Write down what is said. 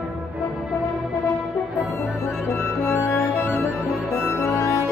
(no speech)